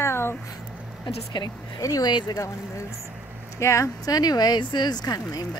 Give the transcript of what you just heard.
I'm just kidding. Anyways, I got one of those. Yeah, so anyways, it was kind of lame, but.